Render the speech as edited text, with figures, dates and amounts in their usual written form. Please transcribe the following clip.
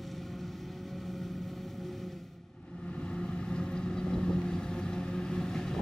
(no speech)